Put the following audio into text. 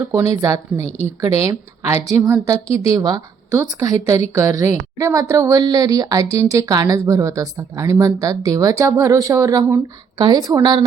कोणी जात नाही. इकडे आजी म्हणतात की देवा, तूच काहीतरी कर रे. इकडे मात्र वल्लरी आजींचे कानच भरवत असतात आणि म्हणतात, देवाच्या भरोशावर राहून काहीच होणार.